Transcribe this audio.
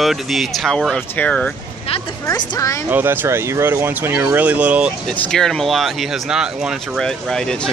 The Tower of Terror. Not the first time. Oh, that's right. You rode it once when you were really little. It scared him a lot. He has not wanted to ride it since.